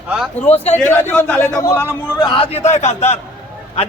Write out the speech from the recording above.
रोज काय 13 दिवस झाले त्या मुलांना, म्हणून आज येत आहे खासदार. आणि